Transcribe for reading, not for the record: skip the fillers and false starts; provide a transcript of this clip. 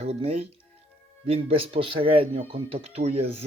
Грудний. Він безпосередньо контактує з